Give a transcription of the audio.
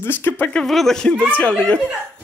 Douche pakken voordat je in bed gaat liggen.